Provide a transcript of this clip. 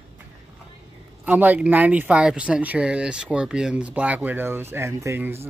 I'm like 95% sure there's scorpions, black widows, and things